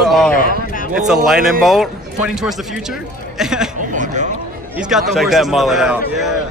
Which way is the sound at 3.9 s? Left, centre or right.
Right.